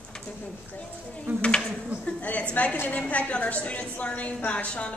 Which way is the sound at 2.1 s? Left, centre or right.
Left.